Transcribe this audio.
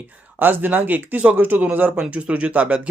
आज दिनांक 31 ऑगस्ट 2025 रोजी ताब्यात.